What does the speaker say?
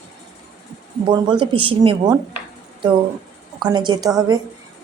বোন বলতে পিসির মেয়ে বোন, তো ওখানে যেতে হবে।